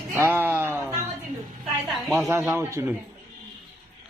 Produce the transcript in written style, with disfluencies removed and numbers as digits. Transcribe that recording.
మా సాయి వచ్చిండు.